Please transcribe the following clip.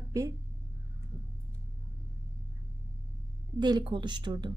Bir delik oluşturdum.